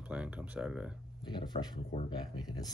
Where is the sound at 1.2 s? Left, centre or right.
Centre.